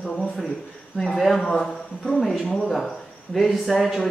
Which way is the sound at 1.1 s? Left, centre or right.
Centre.